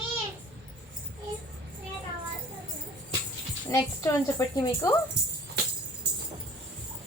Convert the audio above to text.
Next వచ్చేప్పటికి మీకు.